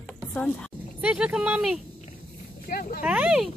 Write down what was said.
Sage, look at mommy. Hi.